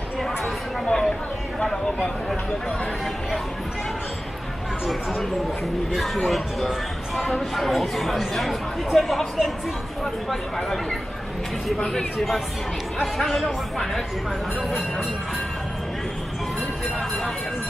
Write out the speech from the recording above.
你这个还是在这个地方就买了，你解放这解放啊，抢了两块饭来解放，两块钱。你解放。